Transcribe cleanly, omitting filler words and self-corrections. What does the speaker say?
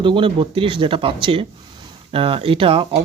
দুগুণে 32 যেটা পাচ্ছে, এটা।